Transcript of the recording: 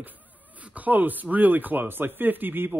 Close, really close, like 50 people.